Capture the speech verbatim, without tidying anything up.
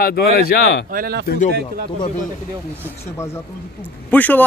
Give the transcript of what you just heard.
Dona já, ó. Olha na Entendeu, Fulltech lá pra ver quanto é que deu. Tem que ser baseado de turbina. Puxa o